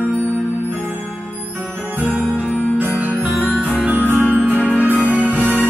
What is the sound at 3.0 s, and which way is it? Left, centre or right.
Music, right.